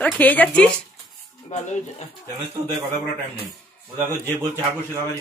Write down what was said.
তোরা খেয়ে যাচ্ছিস? জানিস তো, ওদের কথা বলার টাইম নেই। ও দেখো যে বলছে হারবো সে তাড়াতাড়ি।